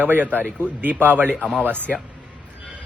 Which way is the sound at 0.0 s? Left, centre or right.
Right.